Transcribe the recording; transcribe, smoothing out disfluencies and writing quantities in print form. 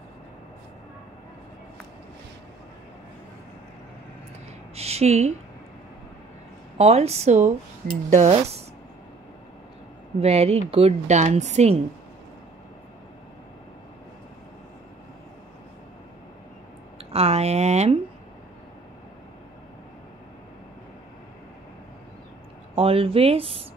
She also does very good dancing. I am always